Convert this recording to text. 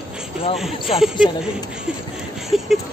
Wala akong masabi sa lamig.